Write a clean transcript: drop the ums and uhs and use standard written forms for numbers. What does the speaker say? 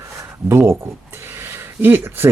блоку. І цей